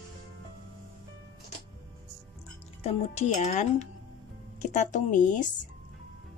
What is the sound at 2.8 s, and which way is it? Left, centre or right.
Speech, left.